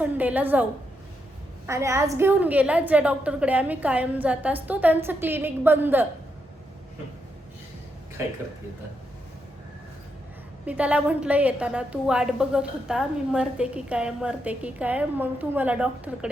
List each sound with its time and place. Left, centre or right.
0.0 s a woman's voice: centre
10.7 s a woman's voice: centre